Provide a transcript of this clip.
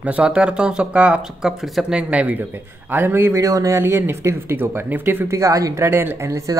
मैं स्वागत करता हूं सबका, आप सबका फिर से अपने एक नए वीडियो पे। आज हम लोग ये वीडियो होने वाली है निफ्टी 50 के ऊपर। निफ्टी 50 का आज इंट्राडे एनालिसिस।